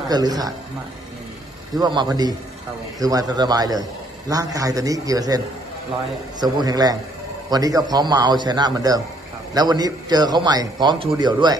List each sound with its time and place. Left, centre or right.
0.1 s a man's voice: centre
1.8 s a man's voice: centre
6.4 s a man's voice: centre